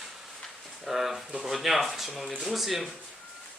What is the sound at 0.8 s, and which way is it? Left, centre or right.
Speech, centre.